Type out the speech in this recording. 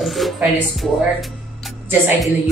A good credit score, just like in the